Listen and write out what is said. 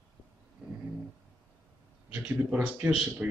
Że kiedy po raz pierwszy